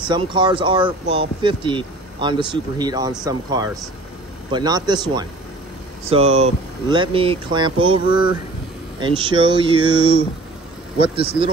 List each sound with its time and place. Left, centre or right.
0.1 s speech: centre